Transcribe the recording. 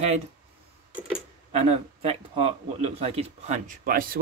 Head and effect part what looks like his punch, but I swear.